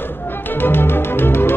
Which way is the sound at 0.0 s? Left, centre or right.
Left.